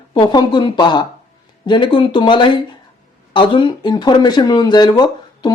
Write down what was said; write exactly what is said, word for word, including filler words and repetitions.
Perform करून पहा, जेणेकरून तुम्हालाही अजून इन्फॉर्मेशन मिळून जाईल व.